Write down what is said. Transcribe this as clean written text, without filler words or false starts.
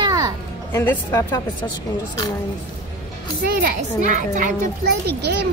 And this laptop is touchscreen, just like mine. Zayda, it's not time to play the game.